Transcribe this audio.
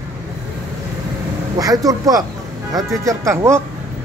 وحيدوا الباق هادي ديال القهوة.